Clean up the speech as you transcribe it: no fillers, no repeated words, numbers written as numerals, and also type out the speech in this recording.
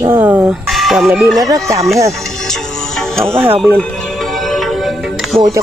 Dòng này pin nó rất cầm ha, không có hao pin. Mua cho.